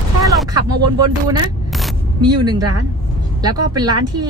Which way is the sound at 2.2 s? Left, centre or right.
Centre.